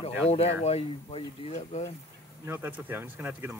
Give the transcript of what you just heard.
Hold that while you do that, bud. No, that's okay. I'm just gonna have to get a.